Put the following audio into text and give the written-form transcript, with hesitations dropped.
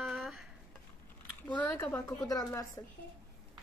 Burnunu kapat, kokudan anlarsın.